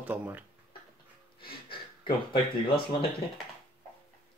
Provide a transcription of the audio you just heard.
Al maar. Kom, pak die glas, mannetje.